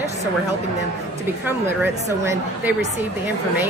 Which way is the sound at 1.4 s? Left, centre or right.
Centre.